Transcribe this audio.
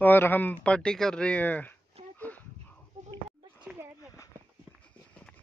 और हम पार्टी कर रहे हैं।